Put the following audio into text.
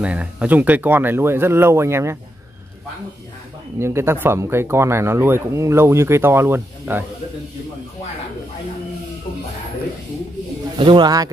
Này này, nói chung cây con này nuôi rất lâu anh em nhé. Những cái tác phẩm cây con này nó nuôi cũng lâu như cây to luôn. Đây. Nói chung là hai.